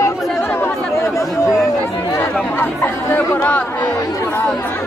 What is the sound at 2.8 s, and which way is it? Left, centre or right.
Chatter, left.